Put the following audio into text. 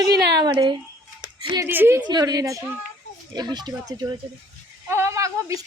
ধরবি না আমারে, ধরবি না তুই। এই বৃষ্টি পাচ্ছে জোরে জোরে। ও মা গো, বৃষ্টি।